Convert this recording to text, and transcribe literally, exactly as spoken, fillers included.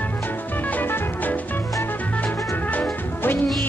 When you